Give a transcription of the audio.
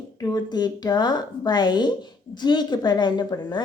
Two theta by ஜிக்கு பதிலாக என்ன பண்ணணும்னா?